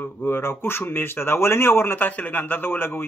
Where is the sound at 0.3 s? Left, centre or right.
Left.